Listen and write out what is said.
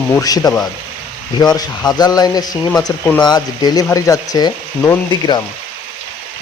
Murshidabad. Viewers, হাজার লাইনের শিঙি মাছের পোনা আজ ডেলিভারি যাচ্ছে নন্দীগ্রাম।